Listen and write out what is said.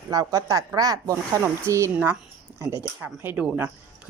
เราก็ตักราดบนขนมจีนเนาะเดี๋ยวจะทำให้ดูเนาะ